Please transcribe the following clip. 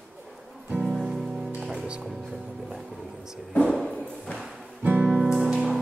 Car just come in front of the back, you can see it.